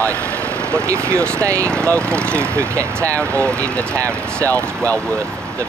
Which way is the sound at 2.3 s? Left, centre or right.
Right.